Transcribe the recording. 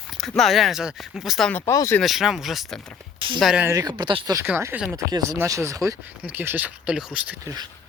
Да, реально, зараз ми поставимо на паузу і почнемо вже з центру. Да, реально, репортаж трошки начався, ми такі почали заходити, там такі щось то ли хрустить, то ли що.